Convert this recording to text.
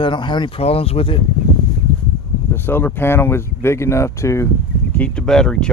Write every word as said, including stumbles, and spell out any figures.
I don't have any problems with it. The solar panel is big enough to keep the battery charged.